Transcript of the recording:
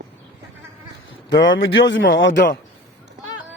Devam ediyoruz mu Ada?